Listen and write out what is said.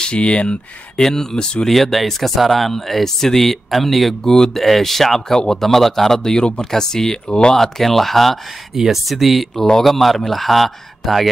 Heshiiyeen in mas-uuliyadda ay iska saaraan sidii amniga guud ee shacabka wadamada qaaradda Yurub markaasi loo adkeyn lahaa iyo sidii looga maarmi lahaa.